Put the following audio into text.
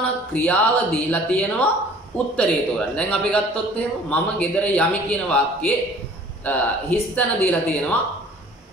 ක්‍රියාව දීලා තියෙනවා, උත්තරේ තෝරන්න. දැන් අපි ගත්තොත් එහෙම මම ගෙදර යමි කියන වාක්‍යයේ හිස්තැන දීලා තියෙනවා.